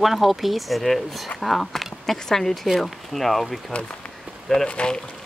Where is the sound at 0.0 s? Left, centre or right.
Centre.